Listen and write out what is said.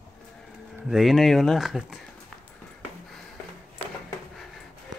והנה היא הולכת.